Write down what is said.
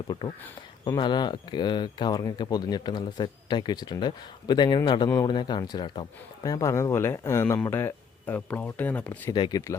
ഇഷ്ടപ്പെട്ടു. അപ്പം നല്ല കവറിങ്ങൊക്കെ പൊതിഞ്ഞിട്ട് നല്ല സെറ്റാക്കി വെച്ചിട്ടുണ്ട്. അപ്പോൾ ഇതെങ്ങനെ നടന്നതുകൂടെ ഞാൻ കാണിച്ചു തരാം കേട്ടോ. അപ്പോൾ ഞാൻ പറഞ്ഞതുപോലെ നമ്മുടെ പ്ലോട്ട് ഞാൻ അപ്പുറത്ത് ശരിയാക്കിയിട്ടില്ല.